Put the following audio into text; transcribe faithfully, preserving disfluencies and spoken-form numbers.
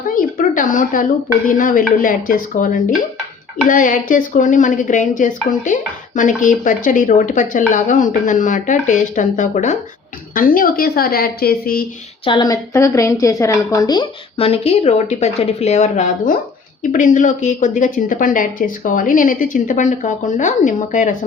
ఇప్పుడు టమోటాలు, పుదీనా, వెల్లుల్లి యాడ్ చేసుకోవాలండి. ఇలా యాడ్ చేసుకొని మనకి గ్రైండ్ చేసుకుంటే మనకి పచ్చడి రోటి పచ్చడిలాగా ఉంటుందన్నమాట టేస్ట్ అంతా కూడా. అన్నీ ఒకేసారి యాడ్ చేసి చాలా మెత్తగా గ్రైండ్ చేశారనుకోండి, మనకి రోటి పచ్చడి ఫ్లేవర్ రాదు. ఇప్పుడు ఇందులోకి కొద్దిగా చింతపండు యాడ్ చేసుకోవాలి. నేనైతే చింతపండు కాకుండా నిమ్మకాయ రసం.